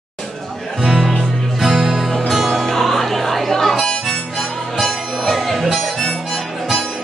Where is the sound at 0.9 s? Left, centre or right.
Centre.